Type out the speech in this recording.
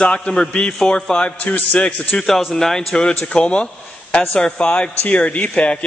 Stock number B4526, a 2009 Toyota Tacoma SR5 TRD package.